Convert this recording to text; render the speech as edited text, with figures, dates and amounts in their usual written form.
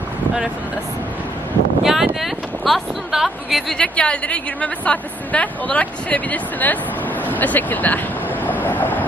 Öyle. Yani aslında bu gezilecek yerlere yürüme mesafesinde olarak düşünebilirsiniz. O şekilde.